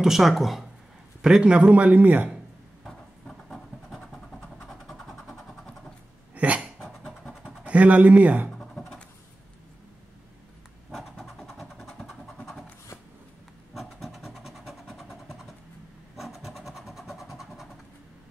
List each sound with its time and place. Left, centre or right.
0.0 s a man's voice: centre
1.5 s a man's voice: right
2.8 s a sound: centre
4.8 s vehicle: centre
6.3 s dog: right
7.2 s vehicle: centre
8.5 s scratch: centre
10.9 s vehicle: centre
13.7 s vehicle: centre